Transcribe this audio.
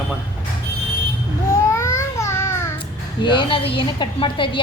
ಏನದು? ಏನೇ ಕಟ್ ಮಾಡ್ತಾ ಇದೀಯಾ?